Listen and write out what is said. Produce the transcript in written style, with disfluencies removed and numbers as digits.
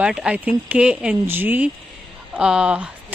But I think KNG.